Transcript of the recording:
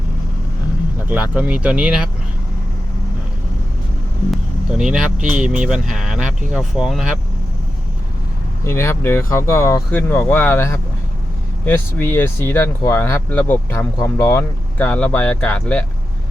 หลักๆก็มีตัวนี้นะครับ ตัวนี้นะครับที่มีปัญหานะครับที่เขาฟ้องนะครับ นี่นะครับเดี๋ยวเขาก็ขึ้นบอกว่านะครับ HVAC ด้านขวานะครับ ระบบทำความร้อนการระบายอากาศและ